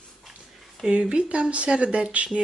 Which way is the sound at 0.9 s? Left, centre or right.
Right.